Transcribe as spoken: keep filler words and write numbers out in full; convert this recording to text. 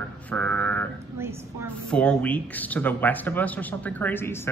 For at least four weeks. Four weeks to the west of us or something crazy. So.